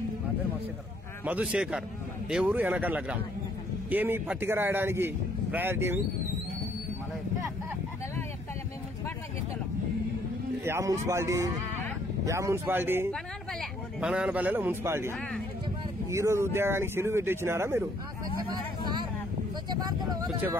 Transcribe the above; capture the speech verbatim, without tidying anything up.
మధుశేఖర్. ఏ ఊరు? ఎనకండ్ల గ్రామం. ఏమి పట్టిక రాయడానికి ప్రయారిటీ ఏమి? Yeah municipality? Yeah municipality? బనగానపల్లెలో municipality. ఈ రోజు ఉద్యోగానికి సెలవు పెట్టి వచ్చినారా మీరు? స్వచ్ఛ.